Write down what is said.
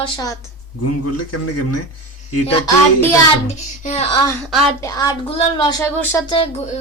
7। গুণ করলে কেমনে কেমনে এটাকে 8 দিয়ে 8, 8, 8গুলোর লসাগুর সাথে।